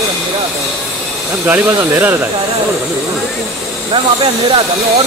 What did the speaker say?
अंधेरा आता है। मैम गाड़ी बस अंधेरा रहता है। मैम वहाँ पे अंधेरा आता है। और।